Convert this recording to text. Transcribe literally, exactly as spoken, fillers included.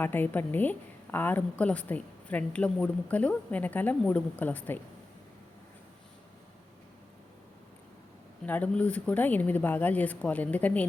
ఆ టైప్ అండి. ఆరు ముక్కలు వస్తాయి. ఫ్రంట్లో మూడు ముక్కలు, వెనకాల మూడు ముక్కలు వస్తాయి. నడుము లూజు కూడా ఎనిమిది భాగాలు చేసుకోవాలి, ఎందుకంటే.